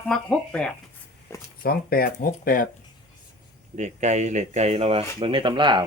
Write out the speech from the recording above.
มัก68 28 68 เลขไก่เลขไก่เราว่าเบิ่งในตำรา